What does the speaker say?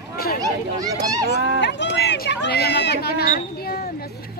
Gangguin, gangguin. Dia ndak suka.